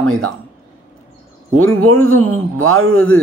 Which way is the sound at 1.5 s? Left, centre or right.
Right.